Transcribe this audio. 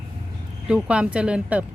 ดูความเจริญเติบ